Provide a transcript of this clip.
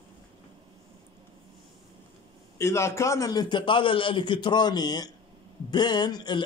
إذا كان الانتقال الإلكتروني بين.